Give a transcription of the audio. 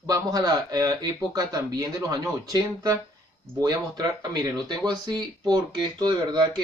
Vamos a la época también de los años 80. Voy a mostrar, miren, lo tengo así porque esto de verdad que